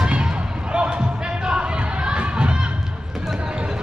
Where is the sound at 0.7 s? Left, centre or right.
Right.